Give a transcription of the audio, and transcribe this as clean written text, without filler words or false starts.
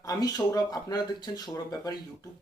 আমি সৌরভ, আপনারা দেখছেন সৌরভ ব্যাপারী ইউটিউব।